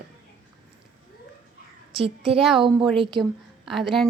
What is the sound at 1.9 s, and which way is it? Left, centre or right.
A woman's voice, right.